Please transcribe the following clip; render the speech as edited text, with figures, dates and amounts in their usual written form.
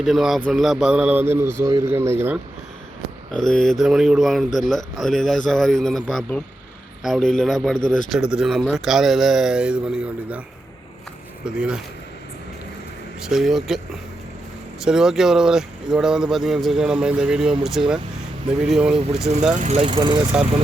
இன்னும் ஆஃப் பண்ணல. அப்போ அதனால் வந்து இன்னொரு ஷோ இருக்குன்னு நினைக்கிறேன். அது எத்தனை மணிக்கு விடுவாங்கன்னு தெரில. அதில் ஏதாவது சவாரி இருந்தால் பார்ப்போம். அப்படி இல்லைன்னா படுத்து ரெஸ்ட் எடுத்துகிட்டு நம்ம காலையில் இது பண்ணிக்க வேண்டியதுதான். பார்த்தீங்களா? சரி ஓகே, சரி ஓகே. வர வர இதோட வந்து பார்த்தீங்கன்னு சொல்லி நம்ம இந்த வீடியோ முடிச்சுக்கிறேன். இந்த வீடியோ உங்களுக்கு பிடிச்சிருந்தா லைக் பண்ணுங்கள், ஷேர் பண்ணுங்கள்.